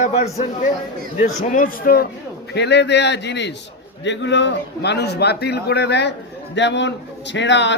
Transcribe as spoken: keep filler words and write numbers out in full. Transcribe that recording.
পার্সনকে যে সমস্ত ফেলে দেয়া জিনিস যেগুলো মানুষ বাতিল করে দেয়, যেমন ছেঁড়া।